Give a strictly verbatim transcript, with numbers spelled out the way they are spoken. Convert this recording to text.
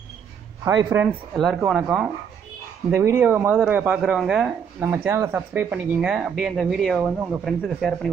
Hi friends, எல்லாருக்கும் வணக்கம். இந்த வீடியோவை முதல் தடவை பார்க்குறவங்க நம்ம சேனலை சப்ஸ்கிரைப் பண்ணிக்கிங்க. அப்படியே இந்த வீடியோவை வந்து உங்கள் ஃப்ரெண்ட்ஸுக்கு ஷேர் பண்ணி.